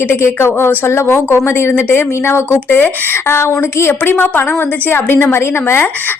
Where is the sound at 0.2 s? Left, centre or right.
Left.